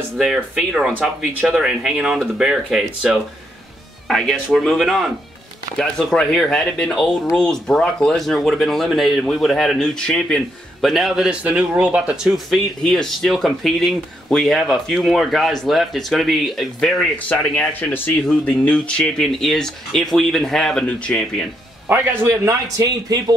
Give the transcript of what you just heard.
Their feet are on top of each other and hanging on to the barricade. So I guess we're moving on. Guys, look right here. Had it been old rules, Brock Lesnar would have been eliminated and we would have had a new champion. But now that it's the new rule about the 2 feet, he is still competing. We have a few more guys left. It's going to be a very exciting action to see who the new champion is, if we even have a new champion. All right, guys, we have 19 people.